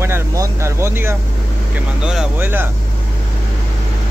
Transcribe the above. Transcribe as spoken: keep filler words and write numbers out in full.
Buena albóndiga que mandó la abuela.